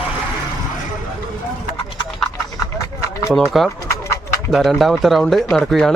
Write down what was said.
അപ്പോൾ നോക്കാം, രണ്ടാമത്തെ റൗണ്ട് നടക്കുകയാണ്.